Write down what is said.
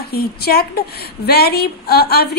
He checked every